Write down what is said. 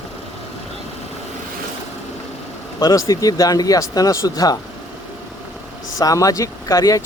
परिस्थिती दांडगी असताना सुद्धा सामाजिक कार्याची.